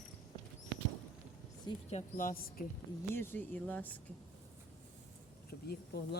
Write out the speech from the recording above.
Всі хочуть ласки, і їжі, і ласки, щоб їх погладити.